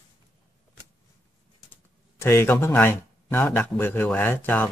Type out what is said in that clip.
Thì công thức này nó đặc biệt hiệu quả cho.